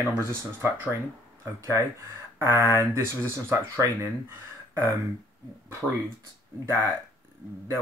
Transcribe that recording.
On resistance type training, okay, and this resistance type training proved that there